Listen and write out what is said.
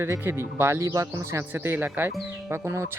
রেখে দিই বালি বা কোনো স্যাঁতস্যাঁতে এলাকায় বা কোনো।